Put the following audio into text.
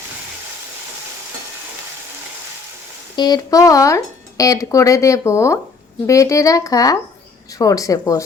এরপর অ্যাড করে দেব বেটে রাখা সর্ষে পোস্ত।